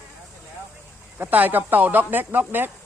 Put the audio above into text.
กระต่ายกับเต่าด็อกเด็กด็อกเด็ก